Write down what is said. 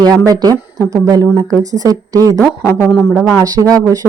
ചെയ്യാൻ പറ്റി. അപ്പോൾ ബലൂണൊക്കെ വെച്ച് സെറ്റ് ചെയ്തു. അപ്പോൾ നമ്മുടെ വാർഷികാഘോഷം.